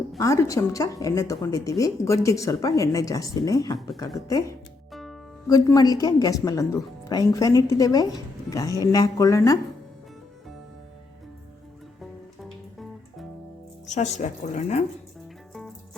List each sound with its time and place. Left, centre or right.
0.2 s a woman's voice: centre
4.9 s music: centre
5.5 s a woman's voice: centre
13.8 s a woman's voice: left